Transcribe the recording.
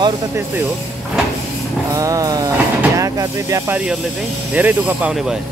अरू त त्यस्तै हो। यहाँका चाहिँ व्यापारीहरूले चाहिँ धेरै दुःख पाउने भए।